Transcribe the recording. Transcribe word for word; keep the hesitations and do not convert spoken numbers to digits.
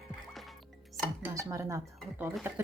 Все, наш маринад готовий. Так.